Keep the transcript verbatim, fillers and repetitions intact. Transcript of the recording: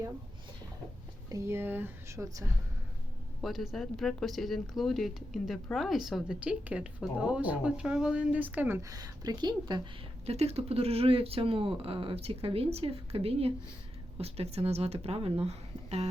Є, що це? What is that? Breakfast is included in the price of the ticket for those who travel in this cabin. Прикиньте, для тих, хто подорожує в цьому, е, в цій кабінці, в кабіні, господи, як це назвати правильно?